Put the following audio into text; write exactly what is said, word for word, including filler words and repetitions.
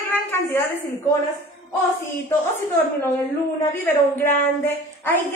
Gran cantidad de siliconas, osito, osito dormilón en luna, biberón grande, hay.